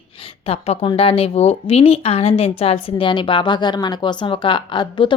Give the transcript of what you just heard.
తప్పకుండా నువ్వు విని ఆనందించాల్సిందే అని బాబాగారు మన కోసం ఒక అద్భుత.